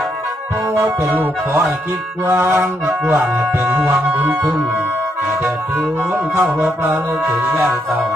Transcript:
ผู้เป็นลูกขอให้คิดกว้างกว้าง ให้เป็นห่วงบุญคุณ ให้เทิดทูนเคารพระลึกถึงแลงเช้า